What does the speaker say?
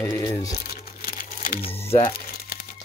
It is Zach.